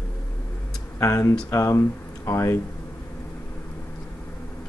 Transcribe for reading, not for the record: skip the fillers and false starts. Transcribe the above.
And I